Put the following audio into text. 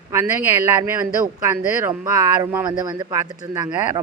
வந்தவங்க எல்லாருமே வந்து உட்காந்து ரொம்ப ஆர்வமாக வந்து வந்து பார்த்துட்டு இருந்தாங்க.